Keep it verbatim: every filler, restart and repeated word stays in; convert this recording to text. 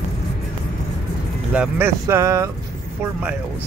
La Mesa, four miles.